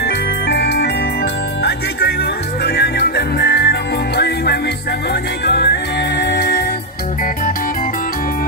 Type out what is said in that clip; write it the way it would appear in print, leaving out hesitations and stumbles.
Ajéiko igusto ñañontendérõ pokõi guemícha jaikove.